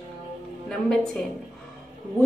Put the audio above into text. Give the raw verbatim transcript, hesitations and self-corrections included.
Number ten.